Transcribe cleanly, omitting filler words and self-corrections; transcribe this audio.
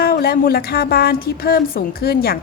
และมูลค่าบ้านที่เพิ่มสูงขึ้นอย่าง